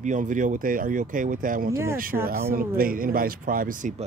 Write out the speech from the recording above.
Be on video with that. Are you okay with that? I want to make sure. I don't want to invade anybody's privacy, but.